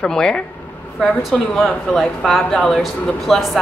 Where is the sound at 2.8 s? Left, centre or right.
Centre.